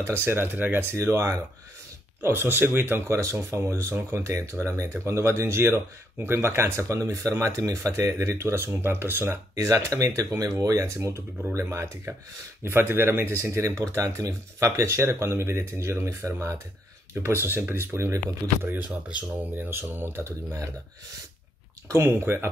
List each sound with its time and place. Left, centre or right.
0.2 s speech: right
0.9 s speech: right
2.2 s speech: right
3.2 s speech: right
7.5 s speech: right
7.9 s speech: right
9.6 s speech: right
12.6 s speech: right
13.4 s speech: right
13.9 s speech: right
17.1 s speech: right
17.9 s speech: right
18.6 s speech: right
22.0 s speech: right